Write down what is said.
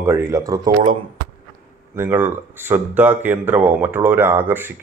കഴിയില്ല. അത്രത്തോളം നിങ്ങൾ ശ്രദ്ധാകേന്ദ്രമാവും, മറ്റുള്ളവരെ ആകർഷിക്കും.